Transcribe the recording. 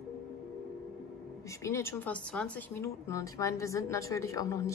Wir spielen jetzt schon fast 20 Minuten und ich meine, wir sind natürlich auch noch nicht